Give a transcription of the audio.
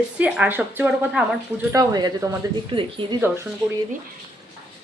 এসেছি। আর সবচেয়ে বড় কথা, আমার পুজোটাও হয়ে গেছে। তোমাদেরকে একটু দেখিয়ে দিই, দর্শন করিয়ে দিই।